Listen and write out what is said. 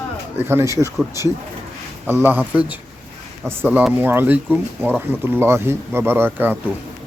এখানে শেষ করছি। আল্লাহ হাফেজ। আসসালামু আলাইকুম ওয়া রাহমাতুল্লাহি ওয়া বারাকাতুহু।